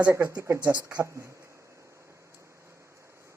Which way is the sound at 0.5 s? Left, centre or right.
Right.